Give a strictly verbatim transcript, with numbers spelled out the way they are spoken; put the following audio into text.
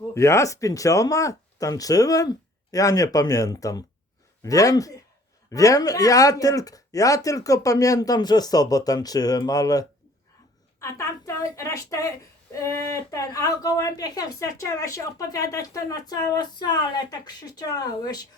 Ja z pięcioma tańczyłem? Ja nie pamiętam. Wiem, wiem, ja, tylko, ja tylko pamiętam, że z tobą tańczyłem, ale A tamto resztę, e, ten, a o gołębiach jak zaczęłaś opowiadać, to na całą salę tak krzyczałeś.